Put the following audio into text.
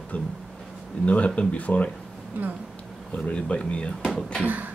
It never happened before, right? No. Oh, really bite me, ah. Okay.